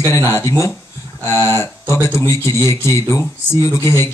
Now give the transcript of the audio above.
Tigane na thimũ, twambe tũmũikĩrie kĩndũ si ũndũ kĩhe.